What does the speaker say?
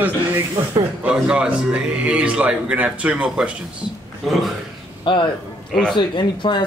Well, guys, it is late. We're going to have two more questions. Usyk, any plans?